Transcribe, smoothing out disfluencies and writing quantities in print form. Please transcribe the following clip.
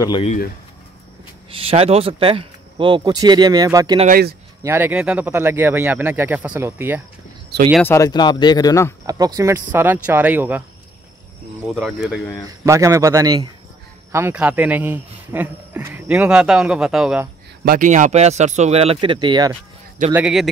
लगी हुई है। शायद हो सकता है वो कुछ ही एरिया में है। बाकी ना गाइज यहाँ रहने इतना तो पता लग गया भाई यहाँ पे ना क्या क्या फसल होती है। सो ये ना सारा जितना आप देख रहे हो ना अप्रोक्सीमेट सारा चारा ही होगा। बहुत आगे लगे हुए हैं। बाकी हमें पता नहीं, हम खाते नहीं, जिनको खाता उनको पता होगा। बाकी यहाँ पे यार सरसों वगैरह लगती रहती है यार, जब लगेगी।